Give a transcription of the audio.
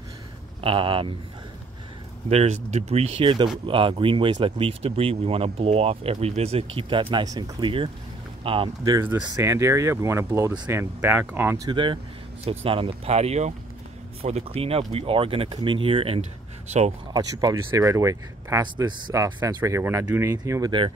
There's debris here, the greenways like leaf debris. We want to blow off every visit, keep that nice and clear. There's the sand area. We want to blow the sand back onto there so it's not on the patio. For the cleanup, we are going to come in here and, so I should probably just say right away, past this fence right here, we're not doing anything over there.